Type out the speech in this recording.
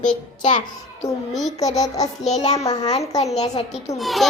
शुभेच्छा. तुम्ही करत असलेल्या महान करण्यासाठी तुमचे.